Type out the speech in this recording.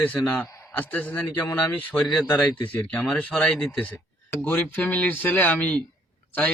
না, আস্তে আস্তে জানি কেমন আমি শরীরে দাঁড়াইতেছি আর কি, আমারে সরাই দিতেছে। গরিব ফ্যামিলির ছেলে আমি। চাই।